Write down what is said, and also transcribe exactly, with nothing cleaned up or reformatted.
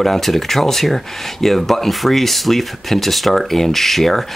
Go down to the controls here. You have button free, sleep, pin to start, and share.